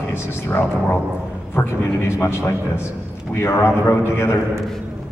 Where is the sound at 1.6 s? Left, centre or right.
Left.